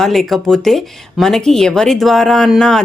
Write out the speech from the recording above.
లేకపోతే మనకి ఎవరి ద్వారా అన్నా.